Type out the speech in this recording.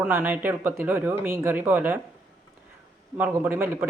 ഉണ്ണാനായിട്ട് എളുപ്പത്തിൽ ഒരു മീൻകറി പോലെ മുളകും പൊടി മല്ലിപ്പൊടി.